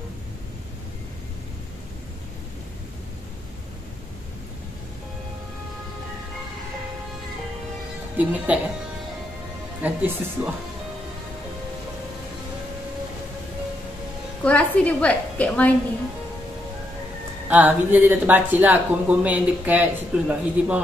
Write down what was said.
Dia punya tag eh. Nanti sesuai. Kau rasa dia buat kat mana? Ah, Fizi tadi dah terbaca lah komen-komen dekat situ sebab Fizi pun.